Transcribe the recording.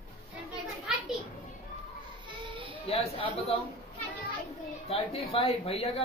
30। Yes, आप बताओ। 35। भैया का।